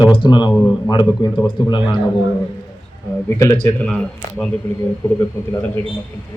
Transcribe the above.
ವಸ್ತುನ ನಾವು ಮಾಡಬೇಕು, ಇಂಥ ವಸ್ತುಗಳನ್ನ ನಾವು ವಿಕಲಚೇತನ ಬಂಧುಗಳಿಗೆ ಕೊಡಬೇಕು ಅಂತೇಳಿ ಅದನ್ನು ರೆಡಿ ಮಾಡ್ಕೊತೀವಿ.